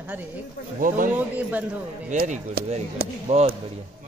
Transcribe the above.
हर एक, वो तो वो भी बंद हो गए। Very good, very good, बहुत बढ़िया।